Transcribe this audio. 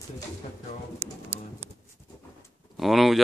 Tak jo, ale... Ono udělal.